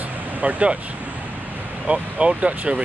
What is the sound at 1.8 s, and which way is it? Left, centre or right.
Speech, right.